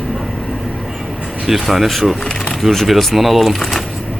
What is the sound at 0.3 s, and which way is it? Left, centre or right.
Vehicle, centre.